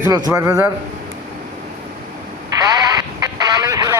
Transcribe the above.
ছিল সুপারভাইজার?